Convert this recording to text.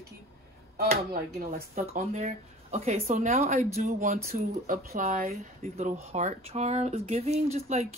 Like, you know, like stuck on there. Okay, so now I do want to apply these little heart charms. It's giving just like